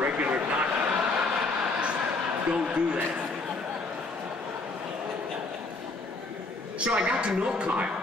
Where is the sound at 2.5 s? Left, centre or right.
Right.